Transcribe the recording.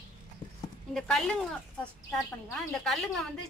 இந்த கல்லுங்க first start பண்ணிக்கலாம். இந்த கல்லுங்க வந்து